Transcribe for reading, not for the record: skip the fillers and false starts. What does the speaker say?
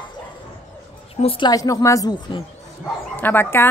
Ich muss gleich nochmal suchen. Aber